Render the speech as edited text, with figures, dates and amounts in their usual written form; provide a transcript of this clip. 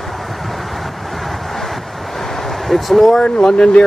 It's Lorne, Londonderry.